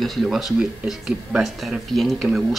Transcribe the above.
Si lo voy a subir es que va a estar bien y que me gusta.